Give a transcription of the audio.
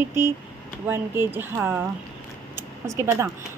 थी 1 kg। हाँ, उसके बाद हाँ।